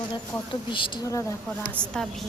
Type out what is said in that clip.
কত বৃষ্টি হলো দেখো, রাস্তা।